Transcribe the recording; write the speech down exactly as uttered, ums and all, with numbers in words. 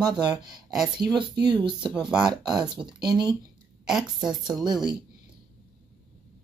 Mother, as he refused to provide us with any access to Lily.